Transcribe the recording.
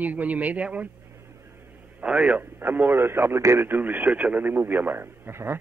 You made that one? I'm more or less obligated to do research on any movie I'm on. Uh-huh.